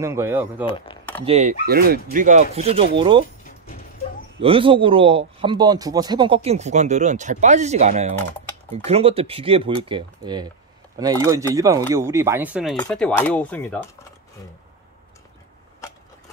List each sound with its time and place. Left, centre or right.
0.0 s speech: centre
0.7 s speech: centre
1.2 s a man's voice: right
1.7 s a man's voice: right; by 3.3 s centre
4.4 s a man's voice: centre